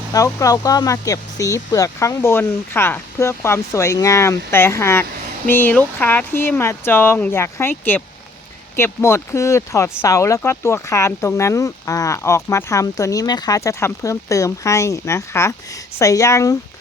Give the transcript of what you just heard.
แล้วเราก็มาเก็บสีเปลือกข้างบนค่ะ เพื่อความสวยงาม แต่หากมีลูกค้าที่มาจองอยากให้เก็บหมดคือถอดเสาแล้วก็ตัวคานตรงนั้นออกมาทำตัวนี้แม่ค้าจะทำเพิ่มเติมให้นะคะ ใส่ยาง